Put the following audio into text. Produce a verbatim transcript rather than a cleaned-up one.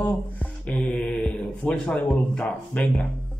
Eh, fuerza de voluntad. Venga.